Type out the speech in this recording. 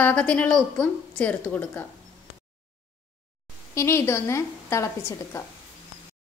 പാകത്തിനുള്ള ഉപ്പും ചേർത്ത് കൊടുക്കാം. ഇനി ഇതൊന്ന് തിളപ്പിച്ചെടുക്കാം.